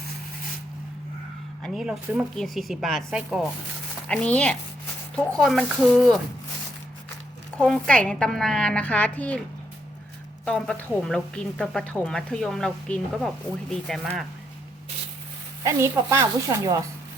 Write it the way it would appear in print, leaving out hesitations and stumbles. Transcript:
อันนี้เราซื้อมากิน 40 บาทไส้กรอก อันนี้ทุกคนมันคือ โครงไก่ในตำนานนะคะ ที่ตอนประถมเรากินตอนประถมมัธยมเรากินก็แบบอุ้ยดีใจมาก อันนี้ป้าป้า which one yours?